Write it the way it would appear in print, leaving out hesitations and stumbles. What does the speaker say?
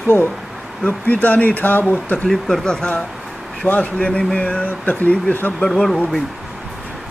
को वो पीता नहीं था, बहुत तकलीफ करता था, श्वास लेने में तकलीफ, ये सब गड़बड़ हो गई।